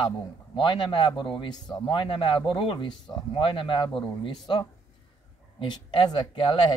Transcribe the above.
Lábunk majdnem elborul vissza, majdnem elborul vissza, majdnem elborul vissza, és ezekkel lehet.